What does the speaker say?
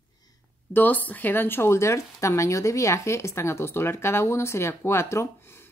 Dos Head and Shoulder, tamaño de viaje, están a $2 cada uno, sería 4.